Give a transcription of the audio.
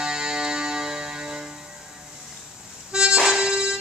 (no speech)